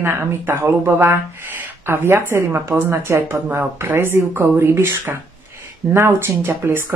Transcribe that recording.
Amita Holubová a viacerí ma poznáte aj pod mojou prezývkou Rybiška. Naučím ťa pliesť.